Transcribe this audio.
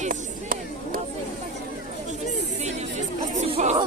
Синя не спрацювала.